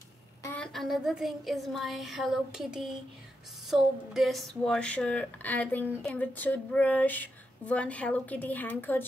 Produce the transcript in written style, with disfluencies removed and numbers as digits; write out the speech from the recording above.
And another thing is my Hello Kitty soap dishwasher. I think came with toothbrush, one Hello Kitty handkerchief.